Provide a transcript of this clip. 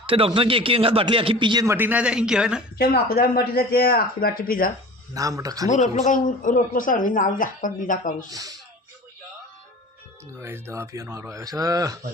તે ડૉક્ટર કે એક અંગાત બાટલી આખી પીજે મટી ના જાય એમ કહેવાય ને. કેમ આખો દાડો મટી જાય તે આખી બાટલી પીધા. ના મટે. ખાલી. હું રોટલો કઈ રોટલો સળવીને આવી જા, પછી બીજા કરું છું. ગાઈસ, દવા પીવાનો વારો આવ્યો છે.